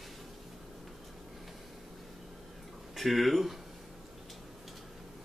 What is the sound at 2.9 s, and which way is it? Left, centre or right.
Speech, centre.